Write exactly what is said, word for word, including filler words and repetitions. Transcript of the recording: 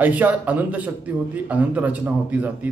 ऐशा अनंत शक्ती होती, अनंत रचना होती जाती.